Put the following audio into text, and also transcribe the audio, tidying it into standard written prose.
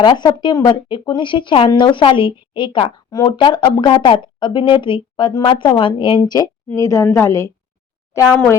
12 September 1996 साली एका motor अपघातात अभिनेत्री पद्मा चव्हाण यांचे निधन झाले. त्यामुळे.